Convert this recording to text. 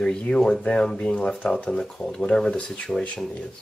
You or them being left out in the cold, whatever the situation is.